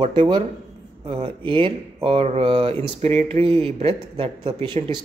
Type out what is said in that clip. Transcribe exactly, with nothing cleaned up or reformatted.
Whatever uh, air or uh, inspiratory breath that the patient is